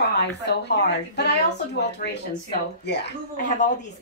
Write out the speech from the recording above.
Try so hard, but I also do alterations, so yeah. I have all these.